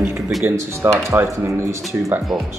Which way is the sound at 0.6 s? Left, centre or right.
Right.